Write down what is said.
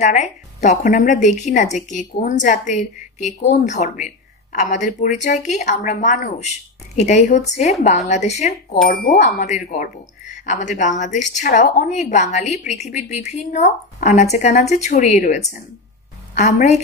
দাঁড়াই তখন আমরা দেখি না যে কে কোন জাতের, কে কোন ধর্মের। আমাদের পরিচয় কি? আমরা মানুষ। এটাই হচ্ছে বাংলাদেশের গর্ব, আমাদের গর্ব। আমাদের বাংলাদেশ ছাড়াও অনেক বাঙালি পৃথিবীর বিভিন্ন আনাচে কানাচে ছড়িয়ে রয়েছেন। আমরা।